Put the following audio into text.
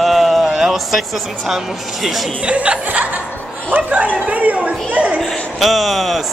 That was Sexism Time with Kiki. What kind of video is this?